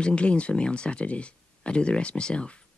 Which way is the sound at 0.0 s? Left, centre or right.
Left.